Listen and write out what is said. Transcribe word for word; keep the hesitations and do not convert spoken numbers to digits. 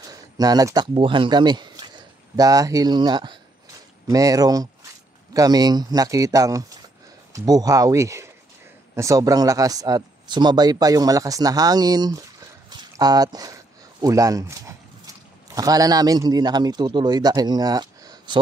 Na nagtakbuhan kami dahil nga merong kaming nakitang buhawi na sobrang lakas at sumabay pa yung malakas na hangin at ulan. Akala namin hindi na kami tutuloy dahil nga.